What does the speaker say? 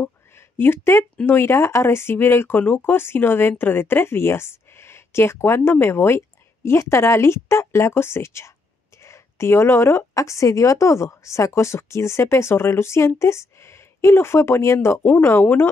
Y usted no irá a recibir el conuco sino dentro de 3 días, que es cuando me voy y estará lista la cosecha. Tío Loro accedió a todo, sacó sus 15 pesos relucientes y los fue poniendo uno a uno.